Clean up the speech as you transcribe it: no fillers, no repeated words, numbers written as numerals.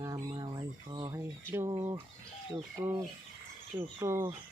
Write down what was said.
งามเมื่อไว้คอยดูจูกู จูกู